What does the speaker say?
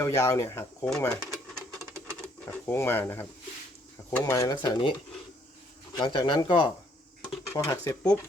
ยาวๆเนี่ยหักโค้งมา หักโค้งมานะครับ หักโค้งมาในลักษณะนี้ หลังจากนั้นก็ พอหักเสร็จปุ๊บ